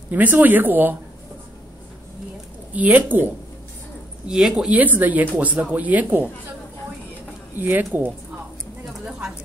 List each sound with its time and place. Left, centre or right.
0.1 s speech: right
2.7 s speech: centre
4.3 s speech: centre
4.7 s speech: right
7.5 s speech: right